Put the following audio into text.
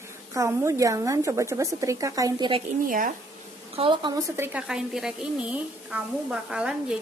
Kamu jangan coba-coba setrika kain tirek ini ya. Kalau kamu setrika kain tirek ini, kamu bakalan